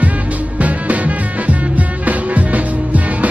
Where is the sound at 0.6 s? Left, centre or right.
Right.